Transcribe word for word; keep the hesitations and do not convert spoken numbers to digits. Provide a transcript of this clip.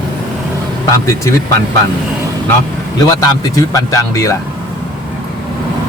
ตามติดชีวิตปันปันเนาะหรือว่าตามติดชีวิตปันจังดีล่ะ